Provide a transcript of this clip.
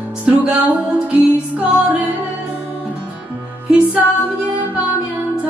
Struga łódki z kory i sam nie pamięta.